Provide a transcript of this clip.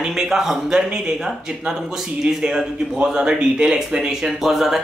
Anime का hunger नहीं देगा जितना तुमको सीरीज देगा, क्योंकि बहुत ज्यादा डिटेल एक्सप्लेनेशन, बहुत ज्यादा।